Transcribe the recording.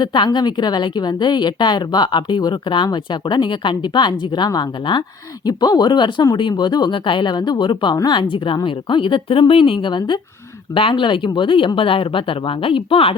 தங்கம் விற்கிற விலைக்கு வந்து 8,000 ரூபாய் அப்படி ஒரு கிராம் வச்சா கூட நீங்கள் கண்டிப்பாக 5 கிராம் வாங்கலாம். இப்போ ஒரு வருஷம் முடியும் போது உங்கள் கையில் வந்து 1 பவுனும் 5 கிராமும் இருக்கும். இதை திரும்பியும் நீங்கள் வந்து பேங்க்கில் வைக்கும்போது 80,000 ரூபாய் தருவாங்க. இப்போ.